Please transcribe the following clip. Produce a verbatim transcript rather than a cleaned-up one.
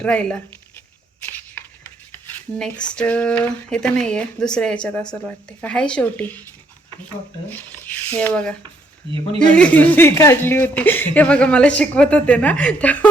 राहिला. नेक्स्ट हे तर नाही आहे, दुसऱ्या ह्याच्यात असं वाटते का आहे शेवटी. हे बघा. हे कोणी काढलं? मी काढली होती. हे बघा, मला शिकवत होते ना. त्या.